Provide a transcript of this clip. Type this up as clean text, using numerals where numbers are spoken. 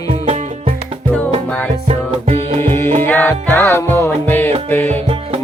তোমার ছবি আঁকা মনেতে।